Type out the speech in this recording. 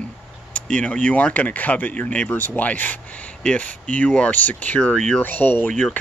You know, you aren't going to covet your neighbor's wife if you are secure, you're whole, you're